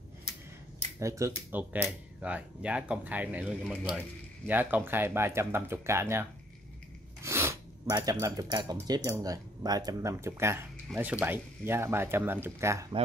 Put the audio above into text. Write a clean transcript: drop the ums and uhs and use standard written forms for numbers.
Tới cước ok. Rồi giá công khai này luôn nha mọi người, giá công khai 350k nha, 350k cộng chip nha mọi người, 350k máy số 7, giá 350k máy.